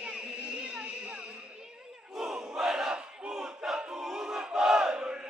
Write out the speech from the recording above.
പൂത്ത പൂവ് പോലുള്ള.